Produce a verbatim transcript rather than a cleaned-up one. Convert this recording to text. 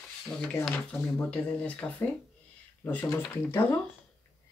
Lo que quedamos también botes de Nescafé, los hemos pintado.